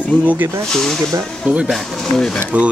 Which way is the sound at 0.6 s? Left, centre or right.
Centre.